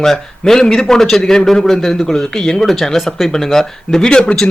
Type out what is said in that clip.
மேலும் இது போன்ற செய்திகளை உடனுக்குடன் தெரிந்து கொள்வதற்கு எங்களோட சேனலை சப்ஸ்கிரைப் பண்ணுங்க. இந்த வீடியோ பிடிச்சிருந்தா.